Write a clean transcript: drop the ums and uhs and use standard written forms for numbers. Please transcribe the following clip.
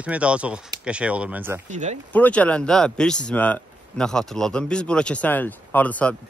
Getmək daha çox qəşəng olur məncə. Bura gələndə bilirsiniz mən nə xatırladım? Biz bura keçən il hardasa.